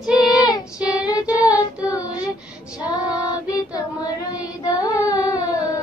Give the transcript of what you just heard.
সূর্য তুলে সবই তোমার।